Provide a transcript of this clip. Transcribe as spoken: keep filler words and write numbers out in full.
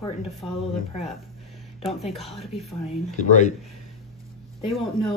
Important to follow the prep. Don't think, oh, it'll be fine. Right. They won't know.